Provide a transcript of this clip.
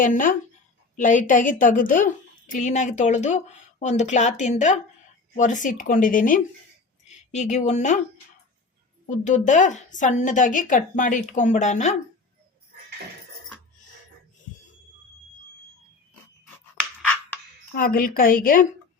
ಲೈಟಾಗಿ ತೆಗೆದು ಕ್ಲೀನಾಗಿ ತೊಳೆದು ಒಂದು ಕ್ಲಾತಿಂದ ಒರೆಸಿಟ್ಕೊಂಡಿದ್ದೀನಿ. ಈಗ ಇವನ್ನ ಉದ್ದುದ್ದ ಸಣ್ಣದಾಗಿ ಕಟ್ ಮಾಡಿ ಇಟ್ಕೊಂಬಿಡೋಣ. ಹಾಗಲಕಾಯಿಗೆ.